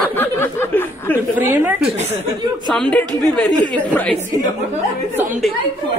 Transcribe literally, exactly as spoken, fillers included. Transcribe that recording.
You can frame it. Someday it will be very pricey. Someday.